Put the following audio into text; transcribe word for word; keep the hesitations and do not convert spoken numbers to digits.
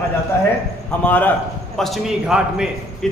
जाता है हमारा पश्चिमी घाट में।